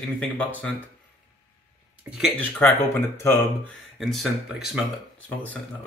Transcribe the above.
Anything about scent. You can't just crack open a tub and scent, like smell it. Smell the scent. No.